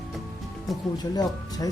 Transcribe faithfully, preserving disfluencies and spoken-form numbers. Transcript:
คุณครูจะเลือกใช้